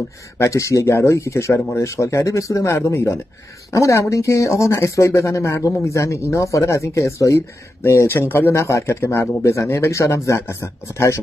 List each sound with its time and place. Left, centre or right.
0.4 s speech: left